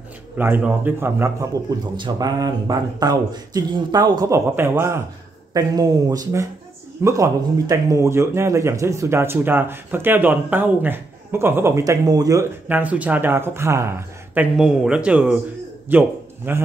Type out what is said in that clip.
รายล้อมด้วยความรักความอบอุ่นของชาวบ้านบ้านเต้า จริงๆเต้าเขาบอกว่าแปลว่า แตงโมใช่ไหม เมื่อก่อนมันคงมีแตงโมเยอะแน่เลยอย่างเช่นสุดาชูดาพระแก้วดอนเต้าไงเมื่อก่อนเขาบอกมีแตงโมเยอะนางสุชาดาเขาผ่าแตงโมแล้วเจอหยกนะฮะ